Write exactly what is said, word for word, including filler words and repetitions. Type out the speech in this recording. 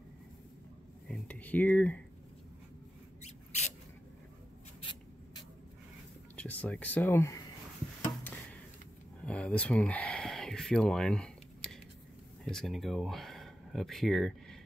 Into here, just like so. Uh, this one, your fuel line is gonna go up here.